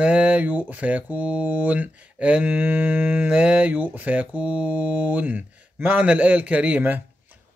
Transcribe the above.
يؤفكون، أنى يؤفكون. معنى الآية الكريمة.